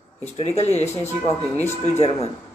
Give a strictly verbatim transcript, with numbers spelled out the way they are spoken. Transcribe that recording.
Historical relationship of English to German.